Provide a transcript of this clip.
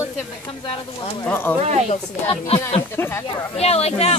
Relative that comes out of the woodwork. Uh-oh. Right. Yeah, like that.